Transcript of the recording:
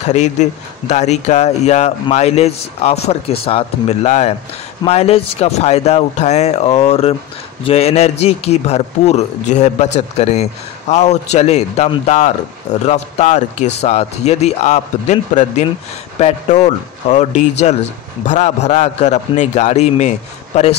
खरीदारी का या माइलेज ऑफ़र के साथ मिल रहा है। माइलेज का फ़ायदा उठाएं और जो एनर्जी की भरपूर जो है बचत करें। आओ चले दमदार रफ्तार के साथ। यदि आप दिन प्रतिदिन पेट्रोल और डीजल भरा भरा कर अपने गाड़ी में परेशान।